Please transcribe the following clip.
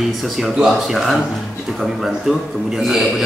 Sosial kemanusiaan itu kami bantu. Kemudian ada.